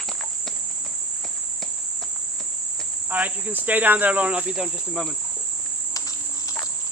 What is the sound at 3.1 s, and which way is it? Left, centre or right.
Cricket, right.